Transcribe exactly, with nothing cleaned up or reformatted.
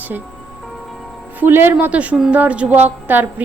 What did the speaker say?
ফুলের মতো সুন্দর যুবক তার।